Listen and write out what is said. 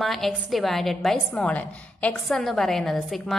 X divided by small n. X എന്ന് പറയുന്നത് sigma.